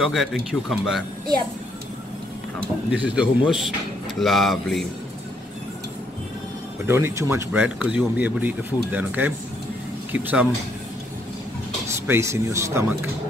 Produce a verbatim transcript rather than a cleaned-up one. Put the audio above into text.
Yogurt and cucumber. Yep. Um, this is the hummus. Lovely. But don't eat too much bread because you won't be able to eat the food then, okay? Keep some space in your stomach.